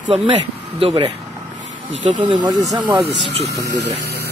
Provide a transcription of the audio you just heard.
Чувстваме добре. Защото не може само аз да се чувствам добре.